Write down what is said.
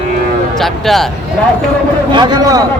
চারটা।